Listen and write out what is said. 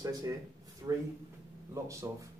It says here, 3 lots of.